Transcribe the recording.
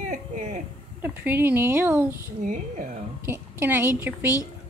The pretty nails. Yeah. Can I eat your feet?